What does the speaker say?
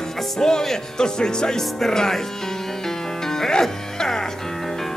A słowie to życia istny raj. Echa!